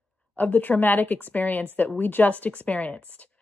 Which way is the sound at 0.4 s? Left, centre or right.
Left.